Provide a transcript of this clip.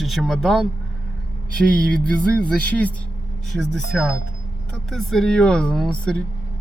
Чемодан, ще її відвези за 6,60. Та ти серйозно, ну серйозно.